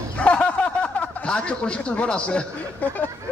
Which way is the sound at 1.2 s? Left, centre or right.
Centre.